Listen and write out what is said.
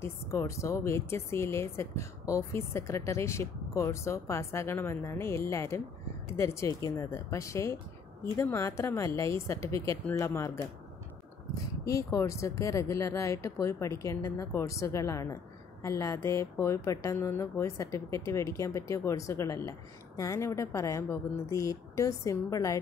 കോഴ്സോ VHSCയിലെ office secretaryship കോഴ്സോ പാസ്സാകണമെന്നാണ് എല്ലാവരും തെറ്റിദ്ധരിച്ച് വയ്ക്കുന്നത്. പക്ഷേ ഇത് മാത്രമല്ല ഈ സർട്ടിഫിക്കറ്റിനുള്ള മാർഗം. ഈ കോഴ്സൊക്കെ റെഗുലറായിട്ട് പോയി പഠിക്കേണ്ടുന്ന കോഴ്സുകളാണ്. അല്ലാതെ പോയി പെട്ടെന്നൊന്ന് പോയി സർട്ടിഫിക്കറ്റ് മേടിക്കാൻ പറ്റിയ കോഴ്സുകളല്ല. ഞാനിവിടെ പറയാൻ പോകുന്നത് ഏറ്റവും സിമ്പിളായിട്ട്.